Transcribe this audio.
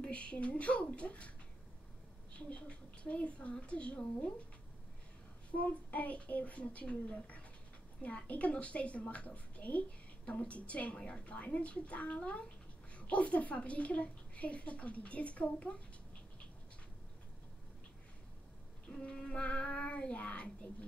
Busje nodig. Misschien zelfs wel twee vaten zo. Want hij heeft natuurlijk... Ja, ik heb nog steeds de macht over D. Dan moet hij 2 miljard diamonds betalen. Of de fabrieken weggeven, dan kan hij dit kopen. Maar ja, ik denk niet.